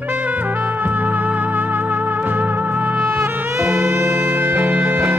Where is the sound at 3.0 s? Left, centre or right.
Right.